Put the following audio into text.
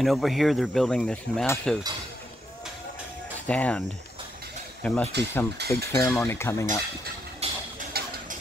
And over here they're building this massive stand. There must be some big ceremony coming up.